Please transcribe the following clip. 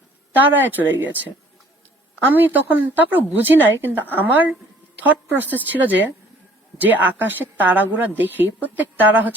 তারায় চলে গিয়েছে। আমি তখন তারপর বুঝি নাই, কিন্তু আমার থট প্রসেস ছিল যে আকাশে তারাগুলা দেখি, প্রত্যেক তারা হচ্ছে।